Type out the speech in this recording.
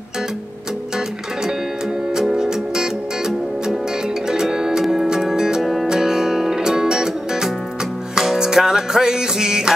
It's kinda crazy.